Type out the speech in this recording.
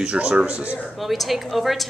Use your services? Well, we take over